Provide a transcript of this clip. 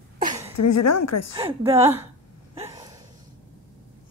Ты мне зеленым красишь? Да.